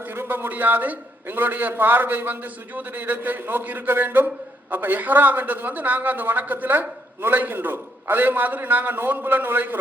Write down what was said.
திரும்ப முடியாது. எங்களுடைய பார்வை வந்து சுஜூதுடைய இடத்தை நோக்கி இருக்க வேண்டும். அப்ப இஹ்ராம் என்றது வந்து நாங்க அந்த வணக்கத்துல நுழைகின்றோம். அதே மாதிரி நாங்க நோன்புல நுழைகிறோம்.